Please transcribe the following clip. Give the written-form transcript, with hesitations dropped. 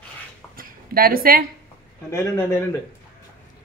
ദാരുസേ. എന്റെ കയ്യിലുണ്ട്, എന്റെ കയ്യിലുണ്ട്.